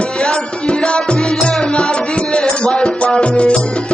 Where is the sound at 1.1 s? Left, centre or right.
Centre.